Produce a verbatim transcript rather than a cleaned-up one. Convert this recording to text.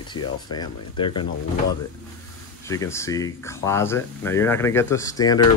T L family. They're gonna love it. So you can see closet. Now you're not gonna get the standard.